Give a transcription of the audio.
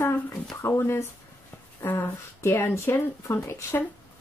Ein braunes Sternchen von Action.